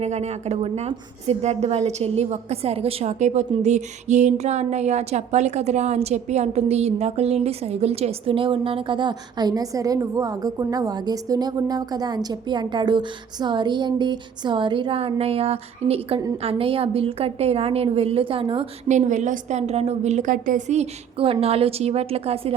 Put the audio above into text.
అనగానే అక్కడ ఉన్న సిద్ధార్థ్ వాళ్ళ చెల్లి ఒక్కసారిగా షాక్ అయిపోతుంది. ఏంట్రా అన్నయ్య చెప్పాలి కదరా అని చెప్పి అంటుంది. ఇందాకల నుండి సైగులు చేస్తూనే ఉన్నాను కదా, అయినా సరే నువ్వు ఆగకుండా వాగేస్తూనే ఉన్నావు కదా అని చెప్పి అంటాడు. సారీ అండి, సారీ రా అన్నయ్య, ఇక్కడ అన్నయ్య బిల్ కట్టేరా, నేను వెళ్తాను, నేను వెళ్ళొస్తాను రా, నువ్వు బిల్లు కట్టేసి నాలుగు చీవట్లు కాసి.